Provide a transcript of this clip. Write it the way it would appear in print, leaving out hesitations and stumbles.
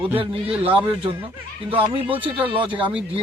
ওদের নিজের লাভের জন্য। কিন্তু আমি বলছি এটা লজিক, আমি দিয়ে।